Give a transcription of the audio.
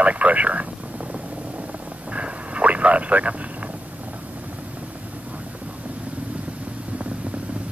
Pressure. 45 seconds.